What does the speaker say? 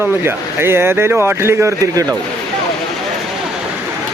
ഒന്നുമില്ല. ഏതേലും ഹോട്ടലിൽ കയറി തിരിക്കുണ്ടാവും.